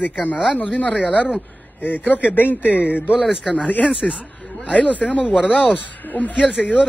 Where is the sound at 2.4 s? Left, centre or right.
Left.